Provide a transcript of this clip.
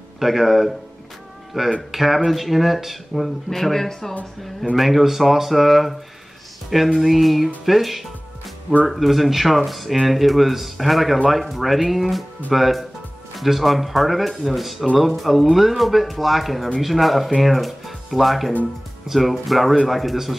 Like a cabbage in it. Mango salsa. And mango salsa. And the fish was in chunks, and it had like a light breading, but just on part of it, and it was a little bit blackened. I'm usually not a fan of blackened, but I really liked it. This was